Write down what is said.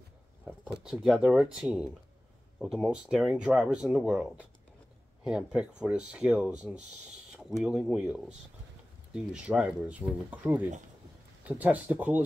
Have put together a team of the most daring drivers in the world, handpicked for their skills and squealing wheels. These drivers were recruited to test the coolest.